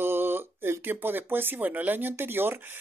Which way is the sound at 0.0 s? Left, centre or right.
Right.